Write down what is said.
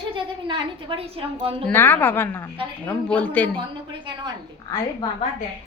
যাতে আমি না নিতে পারি সেরকম গন্ধ। না বাবা না, এরকম বলতে নেই। গন্ধ করে কেন আনবে? আরে বাবা দেখ।